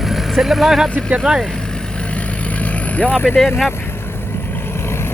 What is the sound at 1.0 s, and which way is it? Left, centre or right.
Speech, centre.